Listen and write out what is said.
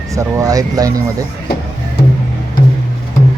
सर्व आहेत लाईनीमध्ये.